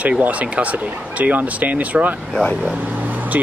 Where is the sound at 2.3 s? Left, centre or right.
Centre.